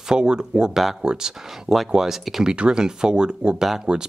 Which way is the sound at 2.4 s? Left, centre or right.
Right.